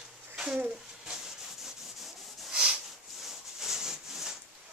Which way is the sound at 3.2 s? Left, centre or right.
Centre.